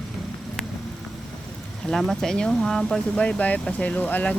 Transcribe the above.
Salamat sa inyo ha pagsubaybay. Pasayloa lang.